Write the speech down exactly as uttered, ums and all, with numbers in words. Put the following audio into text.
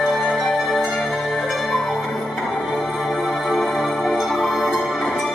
(no speech)